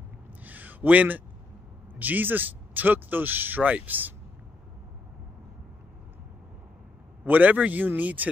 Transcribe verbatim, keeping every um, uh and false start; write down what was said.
When Jesus took those stripes, whatever you need to